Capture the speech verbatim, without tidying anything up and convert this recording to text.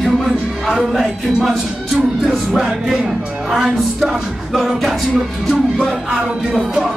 Human, I don't like it much to this rap game. I'm stuck, lot of catching up to do, but I don't give a fuck.